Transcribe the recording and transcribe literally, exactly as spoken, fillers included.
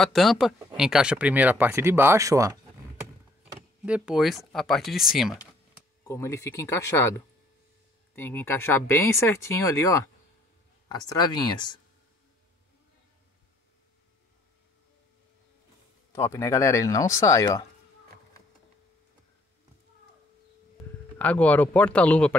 A tampa, encaixa primeiro a parte de baixo, ó. Depois a parte de cima. Como ele fica encaixado. Tem que encaixar bem certinho ali, ó, as travinhas. Top, né, galera? Ele não sai, ó. Agora o porta-luva para